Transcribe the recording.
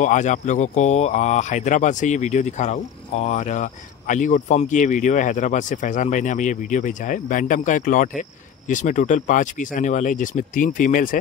आज आप लोगों को हैदराबाद से ये वीडियो दिखा रहा हूँ और अली गोट फार्म की ये वीडियो है। हैदराबाद से फैज़ान भाई ने हमें ये वीडियो भेजा है। बैंटम का एक लॉट है जिसमें टोटल 5 पीस आने वाले हैं, जिसमें 3 फीमेल्स है।